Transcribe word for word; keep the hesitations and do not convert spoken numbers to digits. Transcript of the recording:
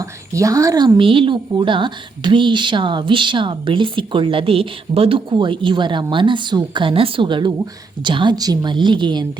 ಯಾರ ಮೇಲೂ ಕೂಡ ದ್ವೇಷ ವಿಷ ಬೆಳೆಸಿಕೊಳ್ಳದೆ ಬದುಕುವ ಇವರ ಮನಸ್ಸು ಕನಸುಗಳು ಜಾಜಿ ಮಲ್ಲಿಗೆಯಂತೆ.